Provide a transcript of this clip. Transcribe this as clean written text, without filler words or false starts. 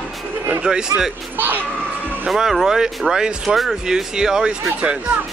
On joystick. Come on, Roy. Ryan's Toy Reviews, he always pretends.